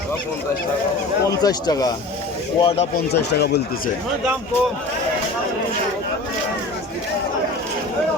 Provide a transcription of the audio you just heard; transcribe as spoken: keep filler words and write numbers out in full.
পঞ্চাশ টাকা। পোয়াটা পঞ্চাশ টাকা বলতেছে। দাম কম।